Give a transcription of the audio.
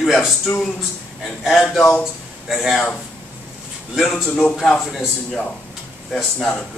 You have students and adults that have little to no confidence in y'all. That's not a good.